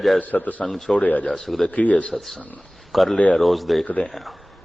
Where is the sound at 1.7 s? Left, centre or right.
Left.